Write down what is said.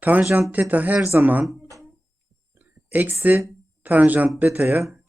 Tanjant teta her zaman eksi tanjant beta'ya.